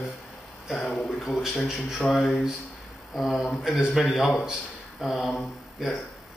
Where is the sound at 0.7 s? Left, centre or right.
Centre.